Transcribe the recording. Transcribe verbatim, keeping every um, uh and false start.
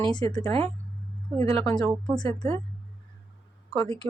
சேர்த்துக்கிறேன். இதில் கொஞ்சம் உப்பும் சேர்த்து கொதிக்க.